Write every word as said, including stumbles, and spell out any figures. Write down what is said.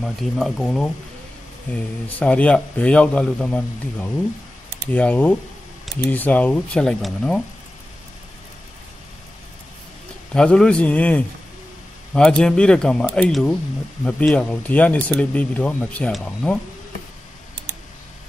ဒီမှာအကုန်လုံးအဲစာတွေကဘယ်ရောက်သွားလို့တော့မှမသိပါဘူး။ဒီဟာကိုဒီစာကိုဖြတ်လိုက်ပါမယ်နော်။ဒါဆိုလို့ရှိရင် margin ပေးတဲ့ကမှာအဲ့လိုမပေးရပါဘူး။ဒီကနေ select ပေးပြီးတော့မဖြတ်ရပါဘူးနော်။